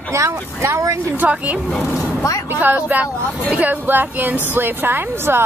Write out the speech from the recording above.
Now we're in Kentucky because back in slave times,